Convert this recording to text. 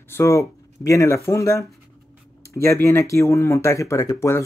So, viene la funda. Ya viene aquí un montaje para que puedas